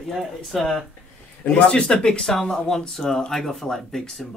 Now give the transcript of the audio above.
Yeah, it's just a big sound that I want, so I go for like big cymbal.